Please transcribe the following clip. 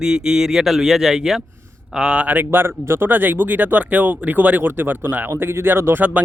এই এরিয়াটা লইয়া যায় গিয়া, আরেকবার যতটা যাইব কি এটা তো আর কেউ রিকভারি করতে পারতো না। অন্তত যদি আরও 10 হাত।